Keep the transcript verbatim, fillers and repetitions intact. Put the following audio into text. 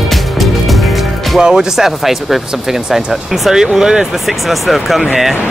Well, we'll just set up a Facebook group or something and stay in touch. And so although there's the six of us that have come here,